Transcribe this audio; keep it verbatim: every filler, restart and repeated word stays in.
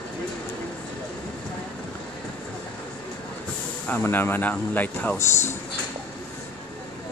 Amo naman na ang lighthouse.